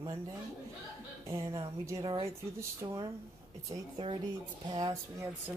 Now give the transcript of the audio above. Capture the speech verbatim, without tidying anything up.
Monday, and um, we did all right through the storm. It's eight thirty. It's past. We had some.